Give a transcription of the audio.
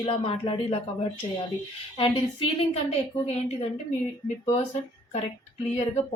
ఇలా మాట్లాడి ఇలా కవర్ చేయాలి. అండ్ ఇది ఫీలింగ్ కంటే ఎక్కువగా ఏంటిదంటే మీ మీ పర్సన్ కరెక్ట్ క్లియర్గా.